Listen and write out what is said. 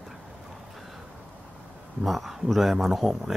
まあ、裏山の方もね、